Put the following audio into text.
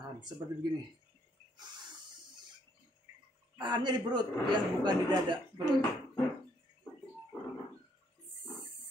Seperti begini. Tahannya di perut ya, bukan di dada, perut.